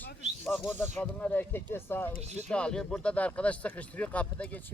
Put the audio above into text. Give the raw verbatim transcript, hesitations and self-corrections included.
Bak orada kadınlar erkekler sağ, süt alıyor. Burada da arkadaş sıkıştırıyor, kapıda geçiyor.